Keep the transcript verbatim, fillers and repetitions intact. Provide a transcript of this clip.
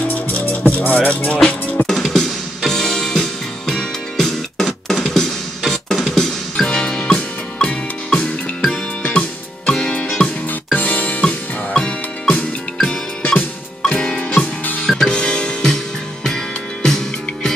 All right, that's one. All right.